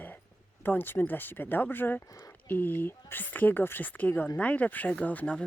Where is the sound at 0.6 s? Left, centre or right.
Left.